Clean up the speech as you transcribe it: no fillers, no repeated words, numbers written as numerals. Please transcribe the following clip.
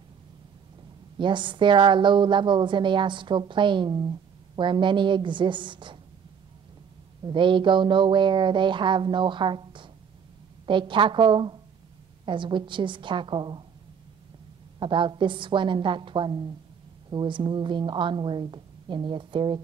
Yes, there are low levels in the astral plane where many exist. They go nowhere, they have no heart. They cackle as witches cackle about this one and that one who is moving onward in the etheric.